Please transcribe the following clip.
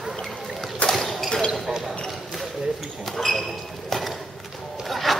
你一啲全部。